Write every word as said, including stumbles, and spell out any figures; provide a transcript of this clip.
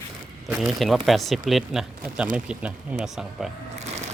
ตัวนี้เขียนว่า แปดสิบ ลิตรนะ ถ้าจำไม่ผิดนะที่มาสั่งไป